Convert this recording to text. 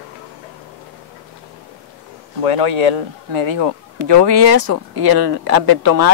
Bueno, y él me dijo, yo vi eso, y el Alberto.